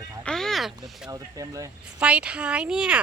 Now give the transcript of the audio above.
เอาเต็มๆเลย ไฟท้ายเนี่ย